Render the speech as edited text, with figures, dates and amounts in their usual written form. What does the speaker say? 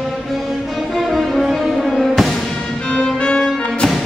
(no speech)